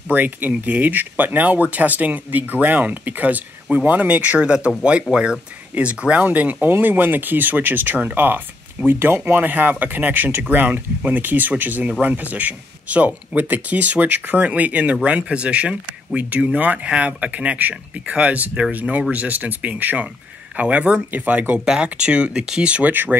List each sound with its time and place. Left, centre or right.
0.1 s speech: right